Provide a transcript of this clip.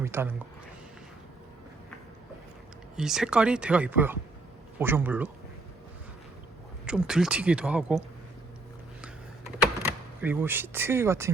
있다는 거. 이 색깔이 되게 이뻐요. Ocean blue. 좀 덜 튀기도 하고. 그리고 시트 같은.